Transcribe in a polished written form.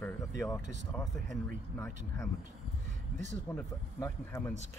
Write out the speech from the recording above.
Of the artist Arthur Henry Knighton Hammond. And this is one of Knighton Hammond's